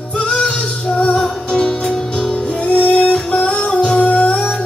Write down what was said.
Foolish heart in my world.